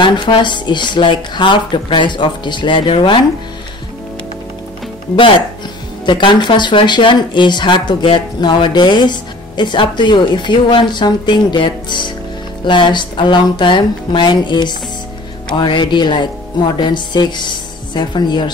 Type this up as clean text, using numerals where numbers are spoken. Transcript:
Canvas is like half the price of this leather one, but the canvas version is hard to get nowadays. It's up to you if you want something that lasts a long time. Mine is already like more than 6-7 years.